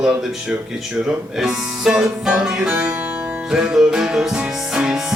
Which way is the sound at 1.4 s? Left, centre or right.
Centre.